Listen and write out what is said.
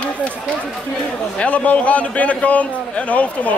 Elleboog aan de binnenkant en hoofd omhoog.